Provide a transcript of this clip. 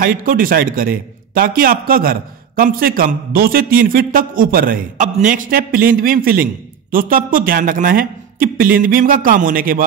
Height को decide करें ताकि आपका घर कम से कम 2 से 3 फीट तक ऊपर रहे। अब नेक्स्ट है plinth beam filling. दोस्तों आपको ध्यान रखना है कि प्लिंथ बीम का काम होने के बाद।